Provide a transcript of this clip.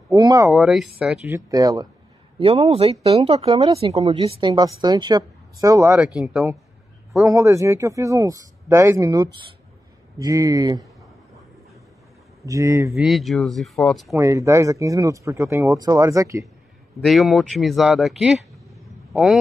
1h07 de tela. E eu não usei tanto a câmera assim, como eu disse, tem bastante celular aqui, então foi um rolezinho aí que eu fiz uns 10 minutos de vídeos e fotos com ele, 10 a 15 minutos, porque eu tenho outros celulares aqui. Dei uma otimizada aqui,